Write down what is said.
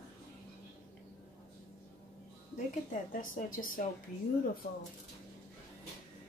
Look at that. That's just so beautiful.